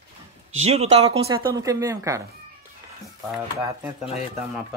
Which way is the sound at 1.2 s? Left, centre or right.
Centre.